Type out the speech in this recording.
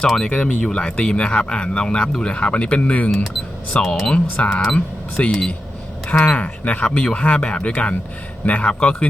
จอนี้ก็จะมีอยู่หลายธีมนะครับลองนับดูนะครับ อันนี้เป็น 1 2 3 4 5 นะครับ มีอยู่ 5 แบบด้วยกันนะครับ ก็ขึ้น